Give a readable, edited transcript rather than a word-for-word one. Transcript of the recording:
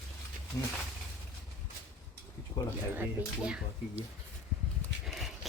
ખિસકોલા ખાઈ જાય, ફૂલ પાકી ગયા.